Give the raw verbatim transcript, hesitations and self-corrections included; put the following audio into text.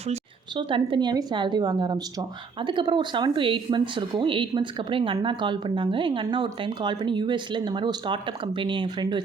So தனித்தனியாகவே salary வாங்க ஆரம்பிச்சிட்டோம். அதுக்கப்புறம் ஒரு seven to eight months இருக்கும். எயிட் மந்த்ஸ்க்கு அப்புறம் எங்கள் அண்ணா கால் பண்ணாங்க. எங்கள் அண்ணா ஒரு டைம் கால் பண்ணி, யூஎஸில் இந்த மாதிரி ஒரு start up company என் ஃப்ரெண்டு.